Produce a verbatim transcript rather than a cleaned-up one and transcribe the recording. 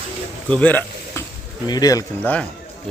కుబేర మీడియాల కింద.